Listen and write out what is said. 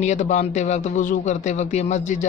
नियत बांधते वक्त, वुज़ू करते वक्त या मस्जिद।